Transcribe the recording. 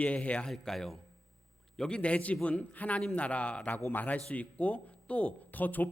이해해야 할까요? 여기 내 집은 하나님 나라라고 말할 수 있고 또 더